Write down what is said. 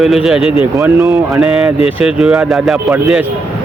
આવેલું છે અજય દેવગનનું અને દેશે જોયા દાદા પરદેશ.